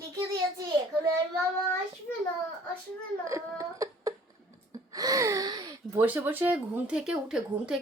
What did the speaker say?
লিখে দিয়েছি, এখন আর মামা আসবে না, আসবে না। বসে বসে ঘুম থেকে উঠে।